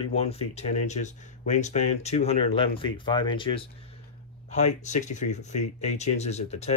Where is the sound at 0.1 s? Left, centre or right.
Left.